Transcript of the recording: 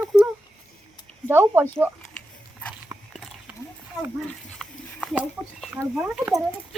ખુલ્લો, જવું પડશે હો. જવું પડશે. દરવાજો.